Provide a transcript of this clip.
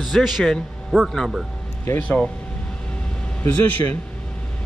Position, work number. Okay, so position.